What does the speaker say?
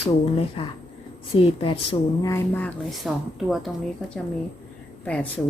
0เลยค่ะ 480 ง่ายมากเลย 2 ตัวตรงนี้ก็จะมี 80